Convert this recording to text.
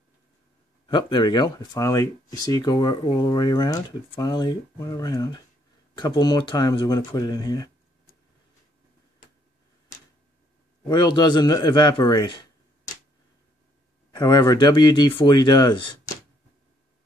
Oh, there we go. It finally, you see it go all the way around? It finally went around. A couple more times we're going to put it in here. Oil doesn't evaporate. However, WD-40 does.